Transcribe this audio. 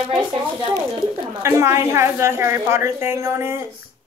And mine has a Harry Potter thing on it.